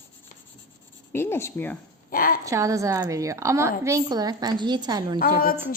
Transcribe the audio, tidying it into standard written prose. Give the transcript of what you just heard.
Birleşmiyor. Ya Kağıda zarar veriyor. Ama renk olarak bence yeterli 12 adet. Ama bakın.